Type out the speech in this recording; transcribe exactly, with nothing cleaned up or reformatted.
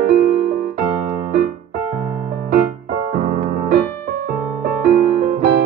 (no speech)